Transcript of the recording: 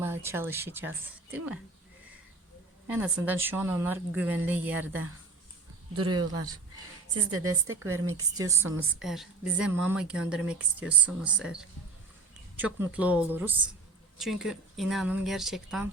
Çalışacağız, değil mi? En azından şu an onlar güvenli yerde duruyorlar. Siz de destek vermek istiyorsunuz eğer, bize mama göndermek istiyorsunuz eğer, çok mutlu oluruz. Çünkü inanın gerçekten.